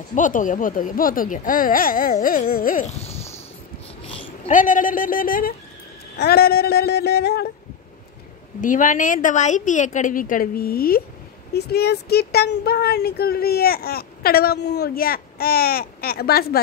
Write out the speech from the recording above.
बहुत हो गया, बहुत हो गया, बहुत हो गया। दीवा ने दवाई पी है कड़वी कड़वी, इसलिए उसकी टंग बाहर निकल रही है। कड़वा मुंह हो गया। बस बस।